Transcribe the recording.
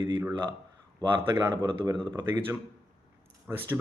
രീതിയിലുള്ള വാർത്തകളാണ് പുറത്തു വരുന്നത്. പ്രത്യേകിച്ചും വെസ്റ്റ്